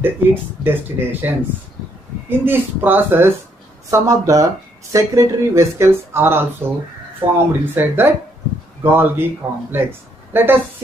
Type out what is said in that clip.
its destinations. In this process, some of the secretory vesicles are also formed inside that Golgi complex. Let us